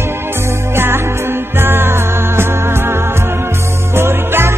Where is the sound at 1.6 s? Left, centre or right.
Right.